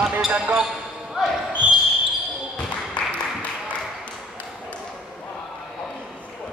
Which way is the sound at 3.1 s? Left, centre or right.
Left.